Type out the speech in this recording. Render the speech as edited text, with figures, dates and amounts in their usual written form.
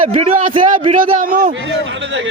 Video আছে, video দে আমু।